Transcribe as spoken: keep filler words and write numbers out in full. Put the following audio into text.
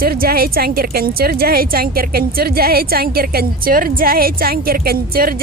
Jahe cangkir kencur, jahe cangkir kencur, jahe cangkir kencur, jahe cangkir kencur.